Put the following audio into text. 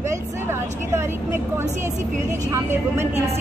Well sir, आज की तारीख में कौन सी ऐसी फील्ड है जहाँ पे वुमेन?